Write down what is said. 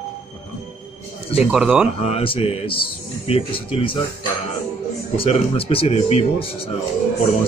Ajá. Este es ¿De cordón? Ajá, ese es un pie que se utiliza para coser una especie de vivos, o sea, o.